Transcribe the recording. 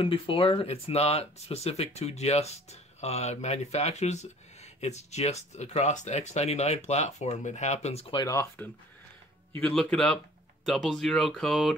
Before, it's not specific to just manufacturers. It's just across the X99 platform. It happens quite often. You could look it up, 00 code.